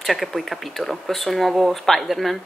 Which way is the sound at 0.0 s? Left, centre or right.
Centre.